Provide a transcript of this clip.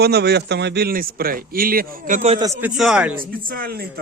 Силиконовый автомобильный спрей или какой-то специальный? Специальный.